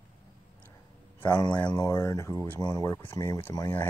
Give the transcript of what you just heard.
Found a landlord who was willing to work with me with the money I